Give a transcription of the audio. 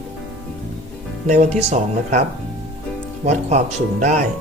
ในวันที่ 2 นะครับ วัดความสูงได้